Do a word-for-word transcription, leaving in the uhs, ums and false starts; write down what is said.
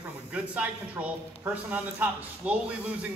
From a good side control, person on the top is slowly losing.